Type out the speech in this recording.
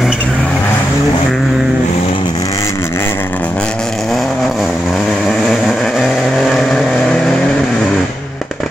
(no speech)